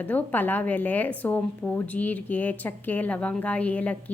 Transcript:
ಅದು ಪಲಾವ್ ಎಲೆ, ಸೋಂಪು, ಜೀರಿಗೆ, ಚಕ್ಕೆ, ಲವಂಗ, ಏಲಕ್ಕಿ.